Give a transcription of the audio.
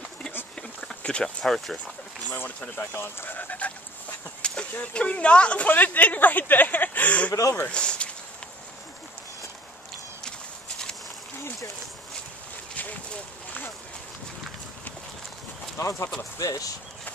Good job. Power through. You might want to turn it back on. Can we not put it in right there? Move it over. Not on top of the fish.